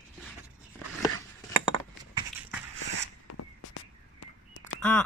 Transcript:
Ah.